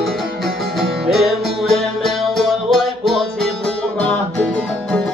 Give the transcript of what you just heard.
Me mu e me oj oj koci burra.